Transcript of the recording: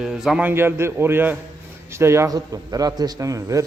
Zaman geldi oraya işte yakıt gönder, ateşleme ver.